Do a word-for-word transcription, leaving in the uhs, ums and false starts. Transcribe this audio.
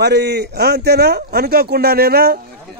మరి అంతేనా? అనుకోకుండానేనా?